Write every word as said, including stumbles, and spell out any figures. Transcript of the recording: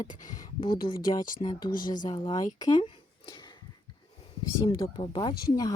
Буду вдячна дуже за лайки. Всім до побачення.